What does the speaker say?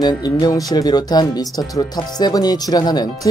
임영웅 씨를 비롯한 미스터트롯 탑7이 출연하는.